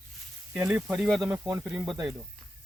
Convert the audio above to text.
પહેલી ફરીવાર તમે ફોન ફેરવીને બતાવી દો.